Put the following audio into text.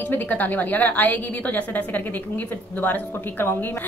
में दिक्कत आने वाली है। अगर आएगी भी तो जैसे तैसे करके देखूंगी, फिर दोबारा से उसको ठीक करवाऊंगी।